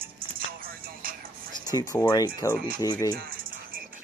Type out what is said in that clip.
It's 248 Kobe PB.